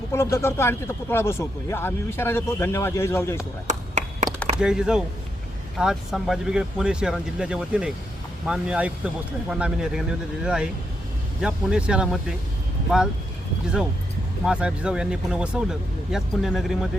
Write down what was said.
उपलब्ध करतो आणि तिथं पुतळा बसवतो. हे आम्ही इशारा देतो. धन्यवाद. जय जिजाऊ, जय शिवराय. जय जिजाऊ. आज संभाजी ब्रिगेड पुणे शहर आणि जिल्ह्याच्या वतीने माननीय आयुक्त भोसले यांना आम्ही या ठिकाणी निवेदन दिलेलं आहे. ज्या पुणे शहरामध्ये बाल जिजाऊ, मासाहेब जिजाऊ यांनी पुणे वसवलं, याच पुण्यनगरीमध्ये.